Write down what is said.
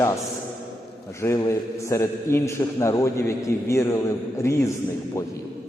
Час жили серед інших народів, які вірили в різних богів.